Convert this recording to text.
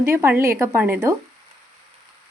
പുതിയ പള്ളിയൊക്കെ പണിതു.